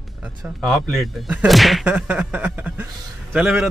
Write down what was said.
अच्छा। आप लेट है। चले फिर।